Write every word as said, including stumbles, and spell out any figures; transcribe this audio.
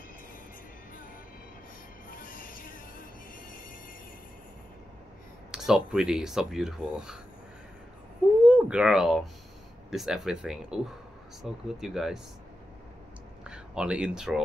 So pretty, so beautiful. Ooh, girl, this everything. Ooh, so good, you guys. Only intro.